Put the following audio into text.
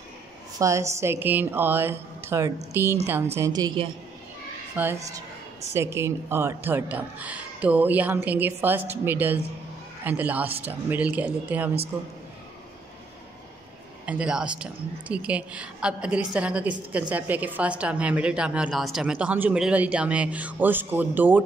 First, second और third, तीन terms हैं, ठीक है, फर्स्ट, सेकंड और थर्ड टर्म। तो यह हम कहेंगे first, middle and the last term, middle कह लेते हैं हम इसको, and the last term, ठीक है। अब अगर इस तरह का किस कंसेप्ट है कि फर्स्ट टर्म है, मिडिल टर्म है और लास्ट टर्म है, तो हम जो मिडिल वाली टर्म है उसको दो।